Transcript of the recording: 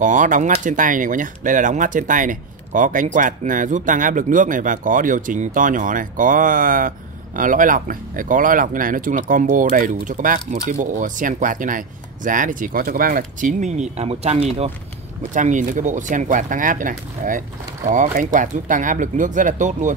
Có đóng ngắt trên tay này các nhá. Đây là đóng ngắt trên tay này. Có cánh quạt giúp tăng áp lực nước này và có điều chỉnh to nhỏ này, có lõi lọc này. Đấy, có lõi lọc như này, nói chung là combo đầy đủ cho các bác một cái bộ sen quạt như này. Giá thì chỉ có cho các bác là 90.000, à 100.000 thôi. 100.000 cho cái bộ sen quạt tăng áp như này. Đấy, có cánh quạt giúp tăng áp lực nước rất là tốt luôn.